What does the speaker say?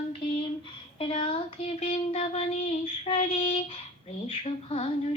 Radhe বৃন্দাবনেশ্বরী Vrishabhanu.